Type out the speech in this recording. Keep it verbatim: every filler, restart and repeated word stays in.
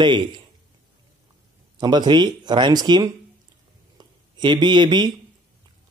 Number three, rhyme scheme A B A B.